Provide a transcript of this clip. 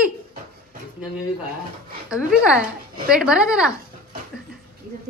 इसने भी खाया। अभी भी खाया? पेट भरा तेरा?